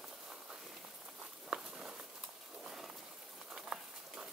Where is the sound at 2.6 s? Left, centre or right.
Centre.